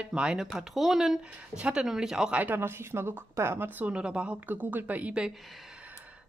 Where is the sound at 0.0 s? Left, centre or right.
Centre.